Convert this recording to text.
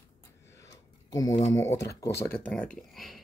Acomodamos otras cosas que están aquí.